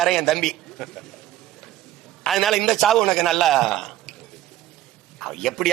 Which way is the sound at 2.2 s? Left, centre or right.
Centre.